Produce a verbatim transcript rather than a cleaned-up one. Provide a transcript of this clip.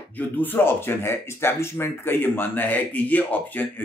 जो दूसरा ऑप्शन है, इस्टेब्लिशमेंट का ये मानना है कि ये ऑप्शन।